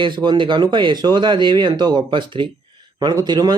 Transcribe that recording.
చేసుకుంది కనుక యశోదాదేవి ఎంతో గొప్ప స్త్రీ. మనకు.